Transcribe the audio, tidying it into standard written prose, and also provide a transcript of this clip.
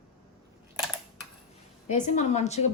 వేసి మనం మంచిగా.